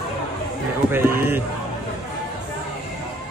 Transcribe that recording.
မ့ၢ်အိၣ်ဖဲအံၤ.